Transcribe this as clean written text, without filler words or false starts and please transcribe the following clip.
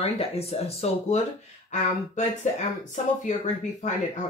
That is so good. But some of you are going to be finding out.